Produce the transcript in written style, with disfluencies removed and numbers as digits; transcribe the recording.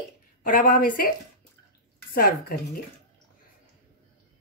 और अब हम इसे सर्व करेंगे।